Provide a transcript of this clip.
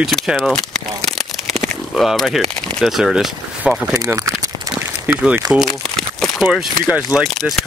YouTube channel. Right here. That's where it is. Fawful Kingdom. He's really cool. Of course, if you guys like this